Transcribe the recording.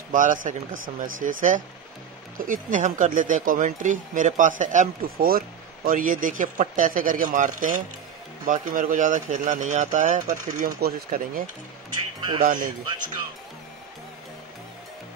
12 second का समय शेष है, तो इतने हम कर लेते हैं कमेंट्री। मेरे पास है M24 और ये देखिए पट्ट ऐसे करके मारते हैं। बाकी मेरे को ज़्यादा खेलना नहीं आता है, पर फिर भी हम कोशिश करेंगे उड़ाने की।